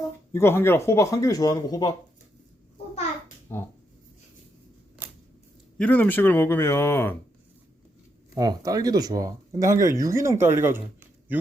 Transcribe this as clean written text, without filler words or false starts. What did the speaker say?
이거 한결아 호박, 한결이 좋아하는 거 호박. 호박. 이런 음식을 먹으면 딸기도 좋아. 근데 한결아 유기농 딸기가 좋아.